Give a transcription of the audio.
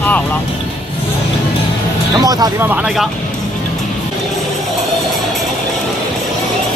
R 啦。咁我睇下點樣玩啦而家。